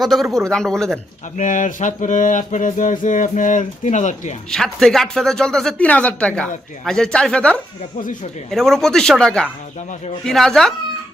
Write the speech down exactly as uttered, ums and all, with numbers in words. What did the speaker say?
কত করে পড়বে দামটা বলে দেন। আপনার সাত পরে আট পরে দেওয়া হয়েছে আপনার তিন হাজার টাকা। সাত থেকে আট ফেদার চলতেছে তিন হাজার টাকা। তিন হাজার টাকা। আর যে চার ফেদার? এটা পঁচিশশো টাকা। এটা পড়বে পঁচিশশো টাকা। হ্যাঁ, দাম আছে। তিন হাজার।